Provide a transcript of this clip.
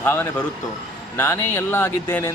ಭಾವನೆ ಬರುತ್ತೋ, ನಾನೇ ಎಲ್ಲ ಆಗಿದ್ದೇನೆ.